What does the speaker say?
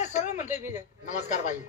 सरळ म्हणतोय मी. नमस्कार बाई.